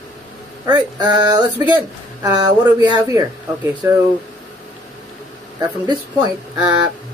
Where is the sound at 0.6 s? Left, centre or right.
Centre.